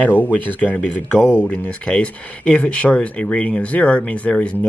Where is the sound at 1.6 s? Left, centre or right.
Left.